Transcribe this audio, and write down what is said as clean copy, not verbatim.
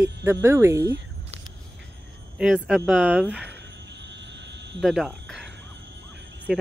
The buoy is above the dock. See